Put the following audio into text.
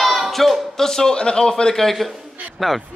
Ciao, tot zo en dan gaan we verder kijken. Nou,